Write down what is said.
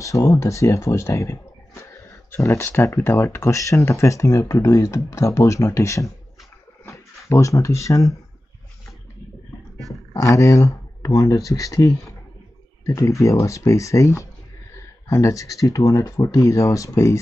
So the shear force diagram. So let's start with our question. The first thing we have to do is the Bose notation. Bose notation, RL 260, that will be our space A, 160 240 is our space.